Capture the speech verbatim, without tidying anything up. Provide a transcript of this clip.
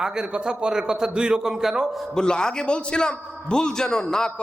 আগের কথা পরের কথা দুই রকম কেন? বললো আগে বলছিলাম ভুল যেন না।